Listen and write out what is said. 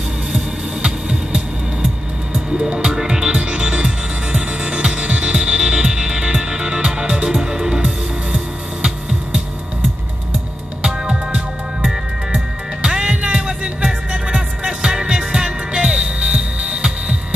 I and I was invested with a special mission today.